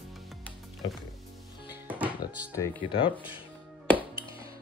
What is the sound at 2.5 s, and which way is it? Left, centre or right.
Speech, centre.